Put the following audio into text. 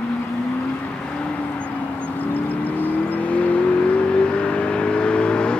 (no speech)